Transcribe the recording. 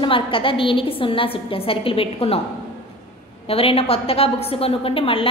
Mark కదా, దీనికి 0 చుట్టాం, circle పెట్టుకున్నాం. ఎవరైనా కొత్తగా బుక్స్ కొనుక్కుంటే మళ్ళీ.